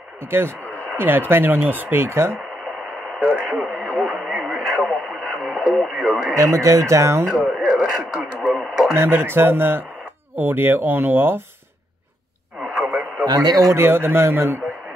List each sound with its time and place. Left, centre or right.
0.3 s speech: right
3.2 s radio: centre
3.4 s radio: right
4.5 s radio: centre
6.3 s speech: right
8.0 s radio: centre
8.5 s radio: centre
8.9 s speech: right
12.7 s radio: centre
13.2 s a man's voice: right
13.7 s speech: right